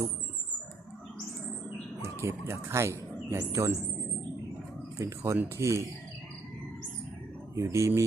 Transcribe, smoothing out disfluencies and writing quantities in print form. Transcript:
อย่าเจ็บอย่าไข้อย่าจน เป็นคนที่ อยู่ดีมี